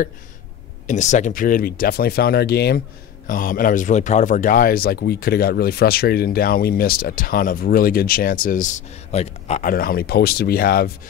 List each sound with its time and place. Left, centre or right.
0.8 s a man's voice: left